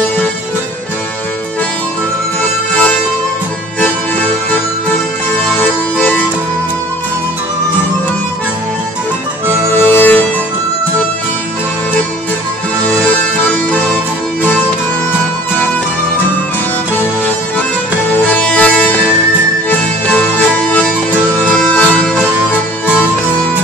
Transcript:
(no speech)